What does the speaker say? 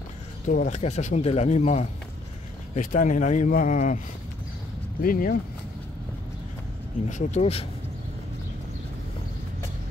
Todas las casas son de la misma, están en la misma línea y nosotros.